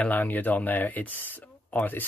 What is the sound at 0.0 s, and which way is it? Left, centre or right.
Speech, left.